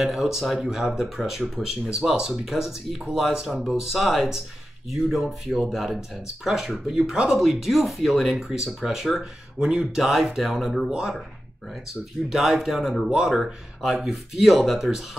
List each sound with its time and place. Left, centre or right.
0.0 s speech: centre
3.9 s speech: centre